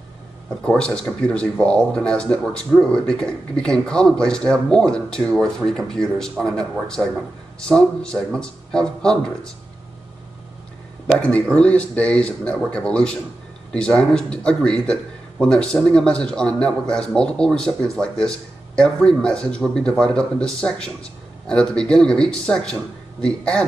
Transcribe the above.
Of course, as computers evolved and as networks grew, it became commonplace to have more than 2 or 3 computers on a network segment. Some segments have hundreds. Back in the earliest days of network evolution, designers agreed that when they're sending a message on a network that has multiple recipients like this, every message would be divided up into sections, and at the beginning of each section, the